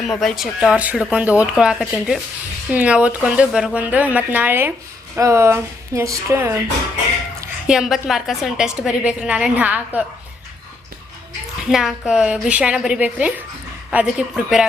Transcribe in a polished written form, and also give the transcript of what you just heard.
Mobile torch ಹಿಡ್ಕೊಂಡು ಓದ್ಕೊಳಕತ್ತೀನಿ ರೀ. ಓದ್ಕೊಂಡು ಬರ್ಕೊಂಡು ಮತ್ತು ನಾಳೆ ಎಷ್ಟು 80 ಮಾರ್ಕಸ್ ಒಂದು ಟೆಸ್ಟ್ ಬರಿಬೇಕ್ರಿ. ನಾನೇ ನಾಲ್ಕು ನಾಲ್ಕು ವಿಷಯನ ಬರಿಬೇಕ್ರಿ. ಅದಕ್ಕೆ ಪ್ರಿಪೇರ್.